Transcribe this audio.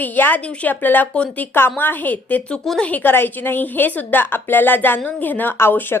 या दिवशी आपल्याला कोणती कामं आहेत ते चुकूनही करायची नाही, हे सुद्धा आपल्याला जाणून घेणं आवश्यक.